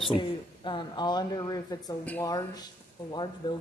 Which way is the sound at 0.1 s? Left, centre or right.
Centre.